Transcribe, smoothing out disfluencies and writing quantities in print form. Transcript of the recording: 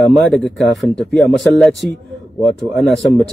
Kama daga kafin tafiya masallaci, wato ana son mutum.